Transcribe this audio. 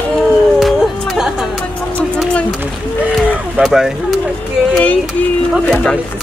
Bye-bye. Okay. Thank you. Hope you're coming to